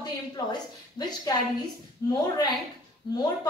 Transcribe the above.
The employees which carries more rank, more